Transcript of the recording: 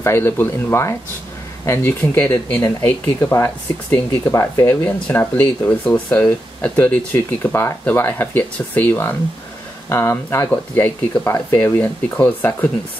Available in white, and you can get it in an 8GB, 16GB variant, and I believe there is also a 32GB, though I have yet to see one. I got the 8GB variant because I couldn't